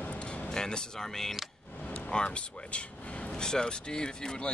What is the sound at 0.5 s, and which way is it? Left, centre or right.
Speech, centre.